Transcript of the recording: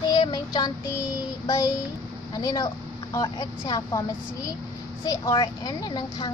នេះមិញជាន់ទី3អានេះនៅ RX Pharmacy CRN នឹងខាង។